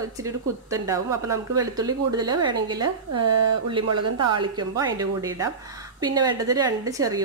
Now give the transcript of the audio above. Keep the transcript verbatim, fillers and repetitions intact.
ഇച്ചിരി ഒരു കുത്തുണ്ടാവും. അപ്പോൾ നമുക്ക് വെളുത്തുള്ളി കൂടുതൽ വേണമെങ്കിൽ ഉള്ളിമുളകും താളിക്കുമ്പോൾ അതിന്റെ കൂടെ ഇടാം. പിന്നെ വേണ്ടത് രണ്ട് ചെറിയ